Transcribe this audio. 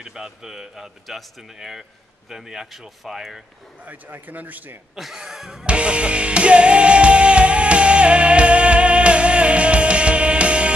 About the dust in the air than the actual fire. I can understand. Yeah!